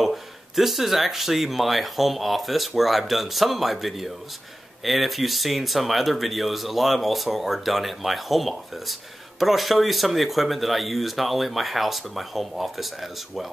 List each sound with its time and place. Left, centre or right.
0.0 s speech: centre